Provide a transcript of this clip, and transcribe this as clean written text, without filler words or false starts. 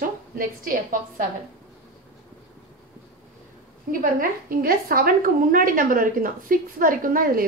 Next f of 7. இங்கே பாருங்க, இங்கே 7க்கு முன்னாடி நம்பர் வரைக்கும் தான், 6 வரைக்கும் தான் இதில்.